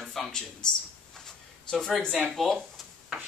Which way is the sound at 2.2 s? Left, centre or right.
Centre.